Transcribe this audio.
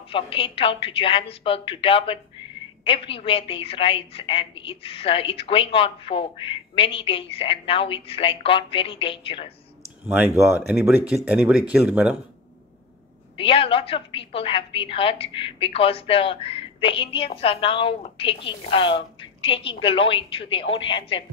From Cape Town to Johannesburg to Durban, everywhere there is riots, and it's going on for many days, and now it's like gone very dangerous. My God, anybody killed, madam? Yeah, lots of people have been hurt because the Indians are now taking the law into their own hands and